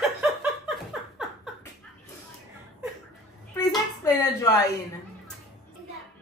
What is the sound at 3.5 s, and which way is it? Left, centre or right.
Speech, centre.